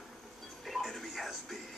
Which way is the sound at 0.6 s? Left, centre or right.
Centre.